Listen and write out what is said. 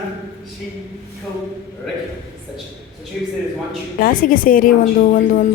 She, Ko, Rek, Such. So series 1, 2, ಕ್ಲಾಸಿಗೆ ಸೇರಿ ಒಂದು ಒಂದು ಒಂದು.